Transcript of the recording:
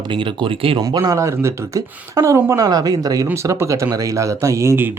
அப்படிங்கிற கோரிக்கை ரொம்ப நாளாக இருந்துட்டு இருக்கு. ஆனால் ரொம்ப நாளாகவே இந்த ரயிலும் சிறப்பு கட்டண ரயிலாகத்தான் இயங்கிட்டு.